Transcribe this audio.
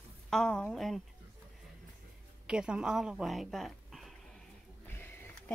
all and give them all away, but.